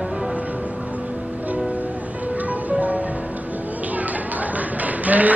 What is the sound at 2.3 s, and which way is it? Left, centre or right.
Music, right.